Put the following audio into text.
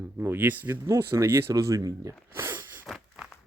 Ну, є відносини, є розуміння.